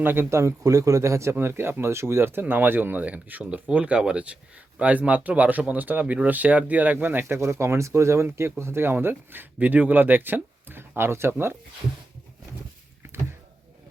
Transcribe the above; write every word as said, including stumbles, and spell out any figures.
না কিন্তু আমি খুলে খুলে দেখাচ্ছি আপনাদেরকে আপনাদের সুবিধার্থে। নামাজি ওড়না দেখেন কি সুন্দর, full coverage, price মাত্র বারোশো পঞ্চাশ টাকা। ভিডিওটা শেয়ার দিয়ে রাখবেন, একটা করে কমেন্টস করে যাবেন কে কোথা থেকে আমাদের ভিডিওগুলো দেখছেন। আর হচ্ছে আপনার।